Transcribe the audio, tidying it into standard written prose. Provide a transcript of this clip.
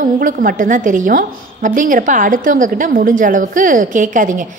உங்களுக்கு மட்டும்தான் தெரியும். அப்படிங்கிறப்ப அடுத்தவங்க கிட்ட முடிஞ்ச அளவுக்கு கேட்காதீங்க.